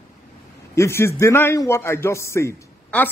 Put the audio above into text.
If she's denying what I just said, ask.